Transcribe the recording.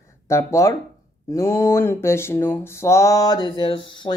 তারপর নুন পেশ নু, সাদ জের।